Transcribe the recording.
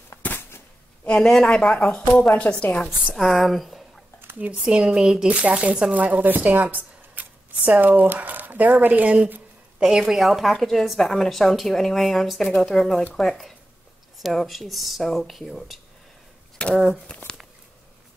And then I bought a whole bunch of stamps. You've seen me destashing some of my older stamps. So they're already in the Avery Elle packages, but I'm going to show them to you anyway. I'm just going to go through them really quick. So she's so cute. Her.